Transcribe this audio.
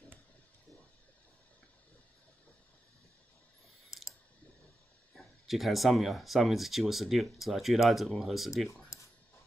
就看上面啊，上面这结果是6，是吧？最大值问号是6。